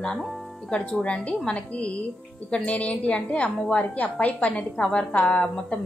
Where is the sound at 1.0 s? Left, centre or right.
Left.